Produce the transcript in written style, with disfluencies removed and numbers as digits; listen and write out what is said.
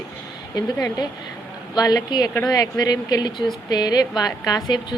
ఎందుకంటే వాళ్ళకి ఎక్కడో అక్వేరియంకి వెళ్ళి చూస్తేనే కాసేపు.